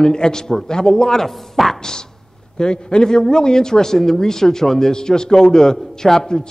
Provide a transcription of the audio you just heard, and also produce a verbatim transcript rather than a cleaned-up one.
An expert. They have a lot of facts. Okay? And if you're really interested in the research on this, just go to chapter